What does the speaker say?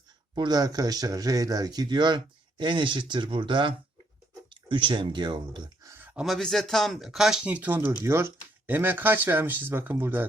Burada arkadaşlar R'ler gidiyor. N eşittir burada 3mg oldu. Ama bize tam kaç Newton'dur diyor. M'e kaç vermişiz bakın burada.